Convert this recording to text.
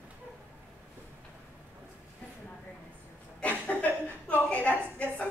That's not very nice to yourself. Well, okay, that's.